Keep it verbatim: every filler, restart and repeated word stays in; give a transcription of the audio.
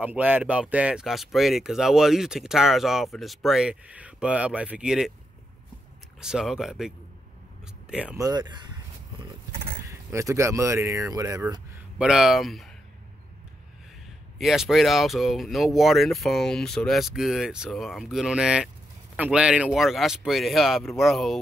I'm glad about that. It's got sprayed it because I was used to take the tires off and the spray, but I'm like, forget it. So I got a big damn mud. I still got mud in here and whatever. But um, yeah, I sprayed off, so no water in the foam, so that's good. So I'm good on that. I'm glad ain't no water. I sprayed the hell out of the water hose.